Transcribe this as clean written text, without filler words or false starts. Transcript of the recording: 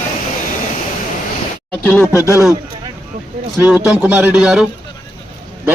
పెద్దలు శ్రీ ఉత్తమ్ కుమార్ రెడ్డి గారు.